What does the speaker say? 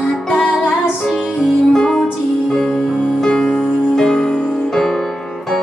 新しい文字。